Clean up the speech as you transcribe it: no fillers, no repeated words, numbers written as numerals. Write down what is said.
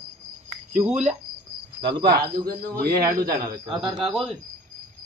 શું લે? લાલુભા, હું એ હેડું જાણ હવે. આ તાર કાકો છે?